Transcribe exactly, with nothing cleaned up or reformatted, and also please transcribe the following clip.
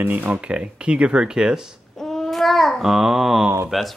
Okay. Can you give her a kiss? Oh, best.